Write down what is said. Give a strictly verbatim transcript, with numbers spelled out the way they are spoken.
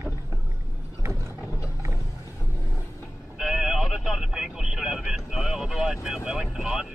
The other side of the Pinnacle should have a bit of snow, otherwise Mount Wellington might.